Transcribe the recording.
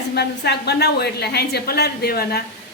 રાજમાનું શાક બનાવવું એટલે હાંજે પલાળી દેવાના.